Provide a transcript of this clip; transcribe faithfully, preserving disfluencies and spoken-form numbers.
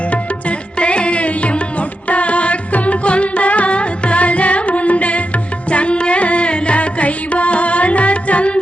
ചട്ടയും മുട്ടാക്കും കൊന്ത തലമുണ്ട് ചങ്ങല കൈവാള.